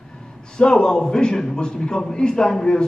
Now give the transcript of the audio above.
So our vision was to become East Anglia's